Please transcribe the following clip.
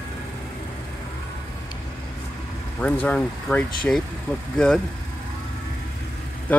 Rims are in great shape, look good.